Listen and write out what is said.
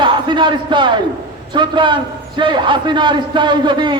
হাসিনার স্টাইল। সুতরাং সেই হাসিনার স্টাইল যদি